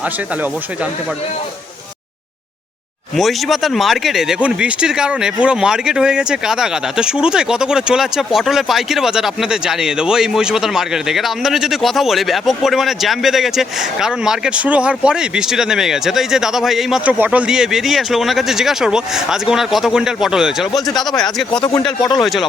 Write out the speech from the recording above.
আসে তাহলে অবশ্যই জানতে পারবে। মহিষবাতান মার্কেটে দেখুন বৃষ্টির কারণে পুরো মার্কেট হয়ে গেছে কাদা কাদা। তো শুরুতে কত করে চলাচ্ছে পটলের পাইকারি বাজার আপনাদের জানিয়ে দেবো এই মহিষবাতান মার্কেট থেকে। আর আমদানি যদি কথা বলি, ব্যাপক পরিমাণে জ্যাম বেঁধে গেছে, কারণ মার্কেট শুরু হওয়ার পরেই বৃষ্টিটা নেমে গেছে। তো এই যে দাদাভাই এইমাত্র পটল দিয়ে বেরিয়ে আসলো, ওনার কাছে জিজ্ঞাসা করবো আজকে ওনার কত কুইন্টাল পটল হয়েছিল। বলছে দাদাভাই আজকে কত কুইন্টাল পটল হয়েছিল?